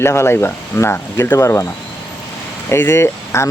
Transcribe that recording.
গিলা ফেলাইবা না, গিলতে পারবা না। এই যে আমি।